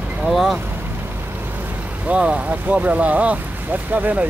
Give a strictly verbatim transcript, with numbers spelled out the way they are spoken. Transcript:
Olha lá. Olha lá, a cobra lá, ó. Vai ficar vendo aí.